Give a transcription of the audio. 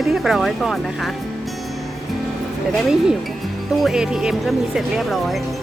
เรียบร้อยก่อนนะคะ จะได้ไม่หิว ตู้ ATM ก็มีเสร็จเรียบร้อย